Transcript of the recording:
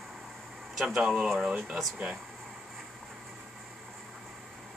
Jumped out a little early, but that's okay.